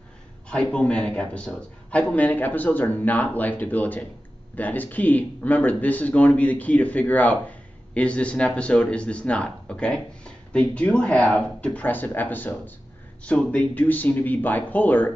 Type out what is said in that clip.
Hypomanic episodes. Hypomanic episodes are not life debilitating. That is key. Remember, this is going to be the key to figure out, is this an episode, is this not, okay? They do have depressive episodes. So they do seem to be bipolar.